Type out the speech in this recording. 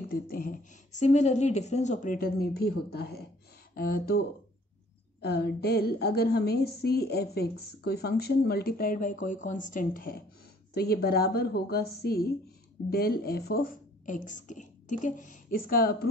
देते हैं। Similarly difference operator में भी होता है। तो डेल अगर हमें CFX कोई function multiplied by कोई कांस्टेंट है तो ये बराबर होगा C del f of x के, ठीक है। इसका।